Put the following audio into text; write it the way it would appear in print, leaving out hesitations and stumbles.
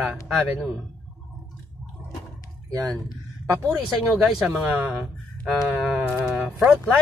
Avenue. Yan. Papuri sa inyo guys sa mga frontline.